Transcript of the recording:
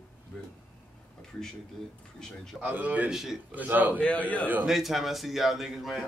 But I appreciate that. Appreciate you. I love this shit. For sure. Hell yeah. Next time I see y'all niggas, man,